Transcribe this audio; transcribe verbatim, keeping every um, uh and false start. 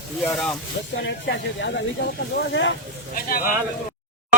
સિયારામ. બસો ને અઠ્યાસી. આગળ બીજા વખત જોવા છે.